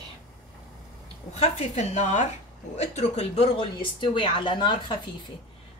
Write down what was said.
وخفف النار واترك البرغل يستوي على نار خفيفة.